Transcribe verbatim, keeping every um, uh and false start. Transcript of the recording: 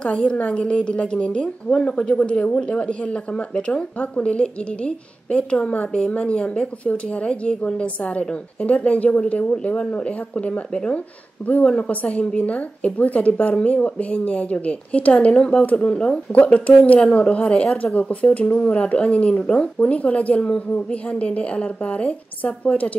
Ka hirnangue leydi Lagine ndin wonno ko jogodire wulɗe waɗi hella ka maɓɓe ton hakkunde leƴƴi ɗiɗi, ɓe tomaɓe e maniyamɓe ko fewti haray jeygol nden saare ɗon. E nder ɗen jogodire wulɗe wannoɗe hakkunde maɓɓe ɗon, buy wonno ko sahimbina e buy kadi barmi woɓɓe heñña e jogue. Hitande noon ɓawto ɗum ɗon goɗɗo toñiranoɗo haray ardagol ko fewti ndumuradu añinindu ɗon woni ko lajal mum huuɓi hande nde alarbaare sappo e tati.